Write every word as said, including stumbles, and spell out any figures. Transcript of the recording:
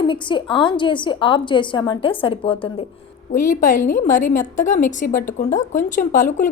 Mixie on చేసి of చేసామంటే సరిపోతుంది. ఉల్లిపాయల్ని మరీ మెత్తగా మిక్సీ పట్టకుండా కొంచెం పలుకులు.